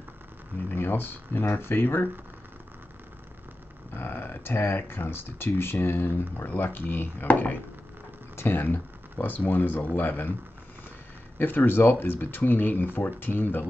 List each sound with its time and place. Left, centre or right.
0.7 s speech: left
3.9 s speech: left
6.4 s speech: left
7.2 s speech: left
8.4 s speech: left
11.3 s speech: left